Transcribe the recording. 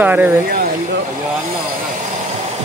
आ रहे।